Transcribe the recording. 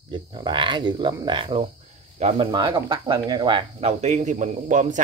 Giật nó đã dữ lắm, đã luôn. Rồi mình mở công tắc lên nha các bạn. Đầu tiên thì mình cũng bơm xăng.